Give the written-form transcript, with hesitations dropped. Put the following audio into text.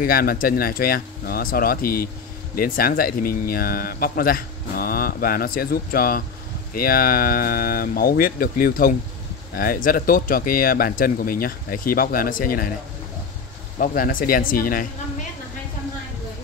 Cái gan bàn chân này cho em. Đó, sau đó thì đến sáng dậy thì mình bóc nó ra. Đó, và nó sẽ giúp cho cái máu huyết được lưu thông. Đấy, rất là tốt cho cái bàn chân của mình nhá. Đấy, khi bóc ra nó sẽ như này này. Bóc ra nó sẽ đen xì như này.